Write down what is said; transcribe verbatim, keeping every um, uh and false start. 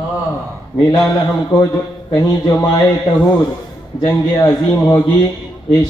मिला न हमको जो, कहीं जो माए तहूर, जंग अजीम होगी। ये।